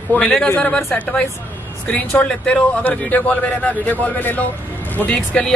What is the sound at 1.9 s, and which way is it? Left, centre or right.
A man's voice, centre.